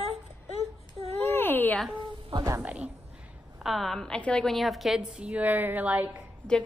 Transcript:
Hey, hold on, buddy. I feel like when you have kids, you're like